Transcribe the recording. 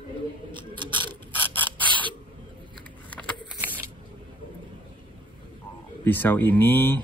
Pisau ini